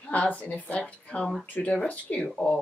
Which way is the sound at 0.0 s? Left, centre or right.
Left.